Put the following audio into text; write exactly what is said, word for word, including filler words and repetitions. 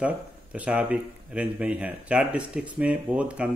तक, तो स्वाभाविक रेंज में ही है। चार डिस्ट्रिक्ट्स में बोध।